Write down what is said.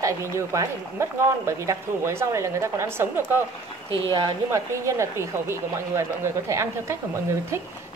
Tại vì nhừ quá thì mất ngon, bởi vì đặc thù của cái rau này là người ta còn ăn sống được cơ. Thì nhưng mà tuy nhiên là tùy khẩu vị của mọi người, mọi người có thể ăn theo cách mà mọi người thích.